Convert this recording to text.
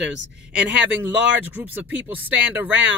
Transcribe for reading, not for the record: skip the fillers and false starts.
And having large groups of people stand around.